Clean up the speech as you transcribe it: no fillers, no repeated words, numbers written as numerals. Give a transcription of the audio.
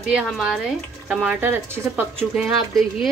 ये हमारे टमाटर अच्छे से पक चुके हैं, आप देखिए।